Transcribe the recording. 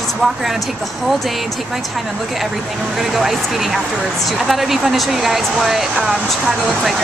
Just walk around and take the whole day and take my time and look at everything, and we're going to go ice skating afterwards too. I thought it'd be fun to show you guys what Chicago looks like.